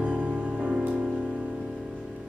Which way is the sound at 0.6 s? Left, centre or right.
Centre.